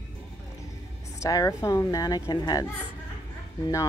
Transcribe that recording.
Styrofoam mannequin heads.